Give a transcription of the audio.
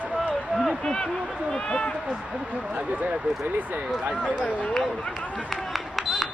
유니폼 폭력적으로 벗을 때까지 계속 해봐. 아, 그 제가 그 멜리스에 말 잘해가지고.